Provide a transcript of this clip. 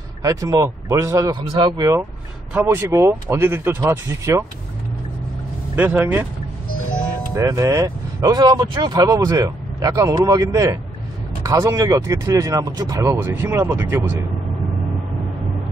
하여튼 뭐 멀리서 사줘서 감사하고요. 타보시고 언제든지 또 전화 주십시오. 네, 사장님. 네네. 여기서 한번 쭉 밟아보세요. 약간 오르막인데 가속력이 어떻게 틀려지나 한번 쭉 밟아보세요. 힘을 한번 느껴보세요.